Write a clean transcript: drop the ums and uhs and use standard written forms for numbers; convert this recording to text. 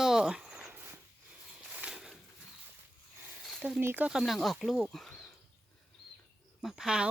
ต้นนี้ก็กำลังออกลูก มะพร้าว